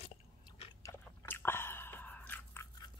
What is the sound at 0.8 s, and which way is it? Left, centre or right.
Biting, centre.